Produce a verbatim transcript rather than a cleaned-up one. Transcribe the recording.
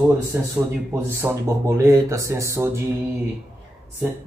Sensor de posição de borboleta, sensor de